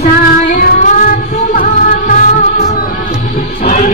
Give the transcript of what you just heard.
साया।